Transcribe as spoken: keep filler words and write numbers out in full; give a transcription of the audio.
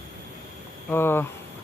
Uh,